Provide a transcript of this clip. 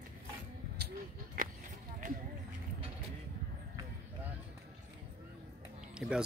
E